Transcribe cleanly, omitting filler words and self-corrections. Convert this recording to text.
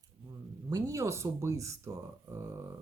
Мені особисто.